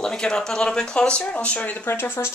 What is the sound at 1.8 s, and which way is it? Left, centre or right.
Speech, left.